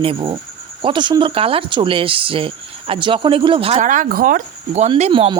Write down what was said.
নেব। কত সুন্দর কালার চলে এসছে। আর যখন এগুলো সারা ঘর গন্ধে মম।